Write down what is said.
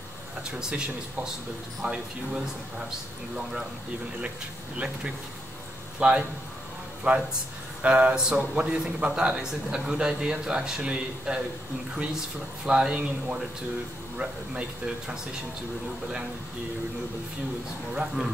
A transition is possible to biofuels and perhaps in the long run even electric flights. So what do you think about that? Is it a good idea to actually increase flying in order to make the transition to renewable energy, renewable fuels more rapid?